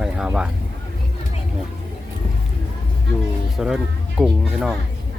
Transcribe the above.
5 บาท นี่ อยู่เจริญกรุงพี่น้อง